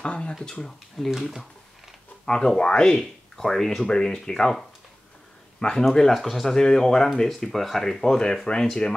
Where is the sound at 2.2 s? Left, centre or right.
Centre.